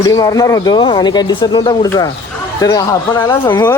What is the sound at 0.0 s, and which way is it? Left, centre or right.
Speech, centre.